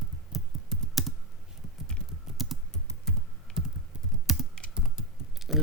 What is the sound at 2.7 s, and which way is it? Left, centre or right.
Computer keyboard, centre.